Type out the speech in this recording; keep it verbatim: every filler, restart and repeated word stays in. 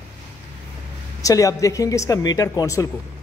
चलिए आप देखेंगे इसका मीटर कंसोल को।